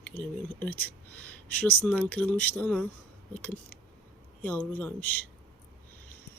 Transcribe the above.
Göremiyorum. Evet. Şurasından kırılmıştı ama bakın yavru vermiş.